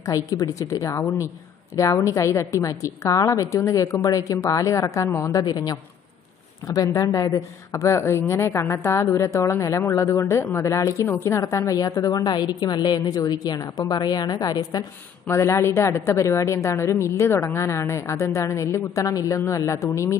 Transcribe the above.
കൈക്ക് പിടിച്ചിട്ട്. രാവുണ്ണി കൈ തട്ടി മാറ്റി. കാള പറ്റൂന്ന് കേൾക്കുമ്പോഴേക്കും പാല് കറക്കാൻ മോന്ത തിരഞ്ഞോ? അപ്പോൾ എന്താ ഉണ്ടായത്? അപ്പോൾ ഇങ്ങനെ കണ്ണെത്താ ദൂരത്തോളം നിലമുള്ളത് കൊണ്ട് മുതലാളിക്ക് നോക്കി നടത്താൻ വയ്യാത്തത് കൊണ്ടായിരിക്കുമല്ലേ എന്ന് ചോദിക്കുകയാണ്. അപ്പം പറയുകയാണ് കാര്യസ്ഥൻ, മുതലാളിയുടെ അടുത്ത പരിപാടി എന്താണ്? ഒരു മില്ല് തുടങ്ങാനാണ്. അതെന്താണ്? നെല്ല് കുത്തണ മില്ലൊന്നുമല്ല, തുണി.